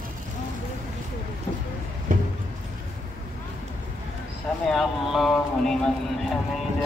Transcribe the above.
سمع الله لمن حمده.